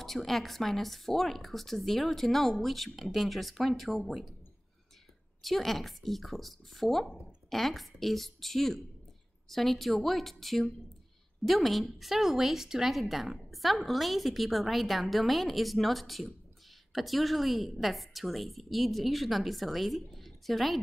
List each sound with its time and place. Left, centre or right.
0.0 s a woman's voice: centre
5.4 s a woman's voice: centre